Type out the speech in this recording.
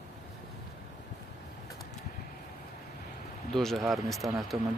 Дуже гарний стан автомобіля.